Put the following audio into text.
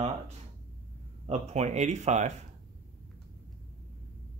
Of 0.85.